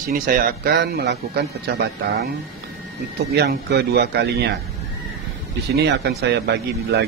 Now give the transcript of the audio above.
Sini saya akan melakukan pecah batang untuk yang kedua kalinya. Di sini akan saya bagi